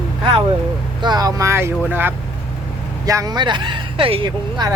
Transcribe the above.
ข้าวก็เอามาอยู่นะครับ ยังไม่ได้ หุงอะไร